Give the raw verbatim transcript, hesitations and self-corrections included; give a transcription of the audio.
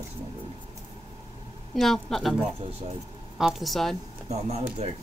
That's numbered. No, not numbered. Off to the side. Off the side? No, not up there.